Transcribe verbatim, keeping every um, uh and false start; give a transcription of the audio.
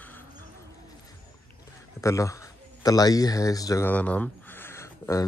पहला तलाई है इस जगह का नाम।